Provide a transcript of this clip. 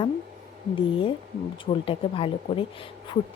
দিয়ে ঝোলটাকে ভালো করে ফুটতে।